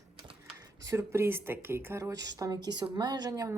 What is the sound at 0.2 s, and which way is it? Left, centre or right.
A woman's voice, centre.